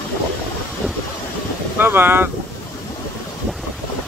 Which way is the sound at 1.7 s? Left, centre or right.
Right.